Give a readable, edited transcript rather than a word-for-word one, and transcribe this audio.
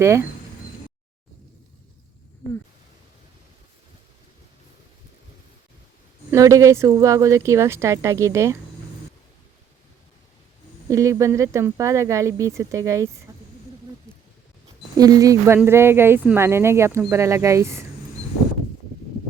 ನೋಡಿ ಗೈಸ್, ಹೂವಾಗೋದಕ್ಕೆ ಇವಾಗ ಸ್ಟಾರ್ಟ್ ಆಗಿದೆ. ಇಲ್ಲಿಗೆ ಬಂದರೆ ತಂಪಾದ ಗಾಳಿ ಬೀಸುತ್ತೆ ಗೈಸ್. ಇಲ್ಲಿಗೆ ಬಂದರೆ ಗೈಸ್, ಮನೆನೇ ಜ್ಞಾಪಕಕ್ಕೆ ಬರಲ್ಲ ಗೈಸ್.